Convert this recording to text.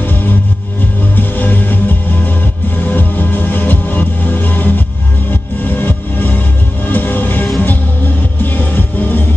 Todo lo que quieras te puedo hacer.